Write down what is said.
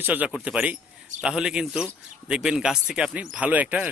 পরিচর্যা করতে পারি, তাহলে কিন্তু দেখবেন গাছ থেকে আপনি ভালো একটা।